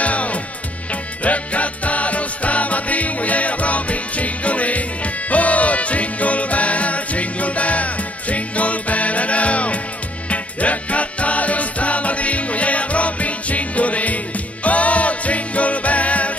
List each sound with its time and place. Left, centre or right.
0.0 s music: left